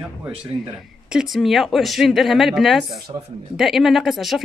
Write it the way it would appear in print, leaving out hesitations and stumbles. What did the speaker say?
320 درهم. 320 درهم البنات. 10%. دائما ناقص 10.